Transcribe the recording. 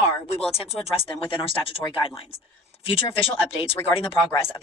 Are, we will attempt to address them within our statutory guidelines. Future official updates regarding the progress of